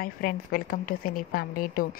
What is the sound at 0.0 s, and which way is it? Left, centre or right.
A woman's voice, left.